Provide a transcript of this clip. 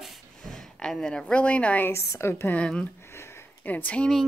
And then a really nice open entertaining